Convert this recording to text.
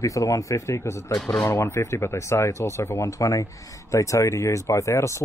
Be for the 150 because they put it on a 150, but they say it's also for 120. They tell you to use both outer